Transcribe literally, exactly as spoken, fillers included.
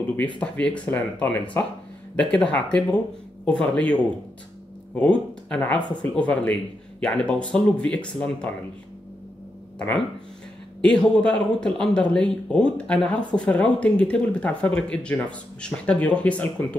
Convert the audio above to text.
وبيفتح VXLAN tunnel، صح؟ ده كده هعتبره overlay route. Route أنا عارفه في ال overlay، يعني بوصل له ب VXLAN tunnel، تمام؟ إيه هو بقى ال route ال underlay؟ Route أنا عارفه في ال routing table بتاع ال fabric edge نفسه، مش محتاج يروح يسأل.